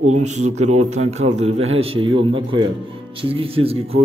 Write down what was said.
Olumsuzlukları ortadan kaldırır ve her şeyi yoluna koyar. Çizgi çizgi.